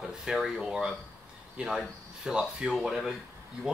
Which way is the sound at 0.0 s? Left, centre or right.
Centre.